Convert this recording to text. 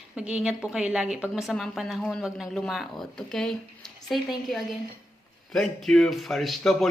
Mag-iingat po kayo lagi. Pag masama ang panahon, wag nang lumaot. Okay? Say thank you again. Thank you, Ευχαριστώ.